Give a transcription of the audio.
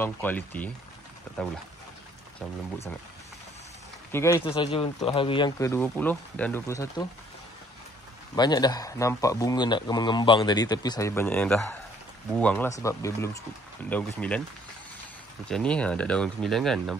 Quality, tak tahulah, macam lembut sangat. Okay guys, itu saja untuk hari yang ke-20 dan 21. Banyak dah nampak bunga nak mengembang tadi, tapi saya banyak yang dah buang lah sebab dia belum cukup daun ke-9. Macam ni, ada daun ke-9 kan.